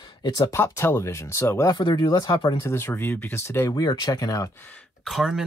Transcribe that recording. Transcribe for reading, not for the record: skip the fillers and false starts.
It's a pop television. So without further ado, let's hop right into this review because today we are checking out Carmen.